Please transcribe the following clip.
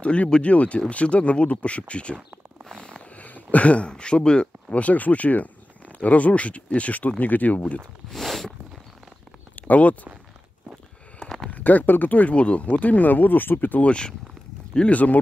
Либо делайте, всегда на воду пошепчите. Чтобы, во всяком случае, разрушить, если что-то негатив будет. А вот как подготовить воду? Вот именно воду в ступе толочь. Или заморозить.